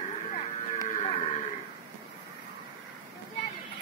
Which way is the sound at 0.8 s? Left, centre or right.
Left.